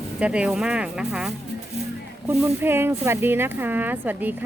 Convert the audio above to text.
จะเร็วมากนะคะ คุณบุญเพลงสวัสดีนะคะ สวัสดีค่ะ